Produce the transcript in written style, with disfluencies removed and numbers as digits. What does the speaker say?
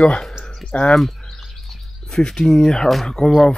15 or going on.